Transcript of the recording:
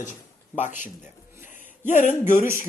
Bak şimdi. Yarın görüş.